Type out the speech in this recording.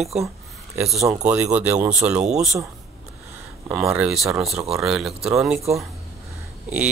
Estos son códigos de un solo uso. Vamos a revisar nuestro correo electrónico. Y